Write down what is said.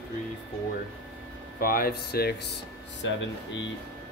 3, 4, 5, 6, 7, 8.